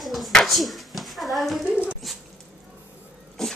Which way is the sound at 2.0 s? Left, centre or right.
Centre.